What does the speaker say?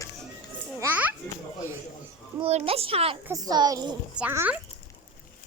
Size burada şarkı söyleyeceğim.